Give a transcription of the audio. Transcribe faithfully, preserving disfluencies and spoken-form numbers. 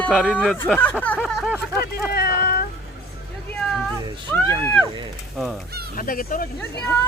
달인 여사. 축하드려요. 여기요. 근데 신기한 게 어. 바닥에 떨어진 거.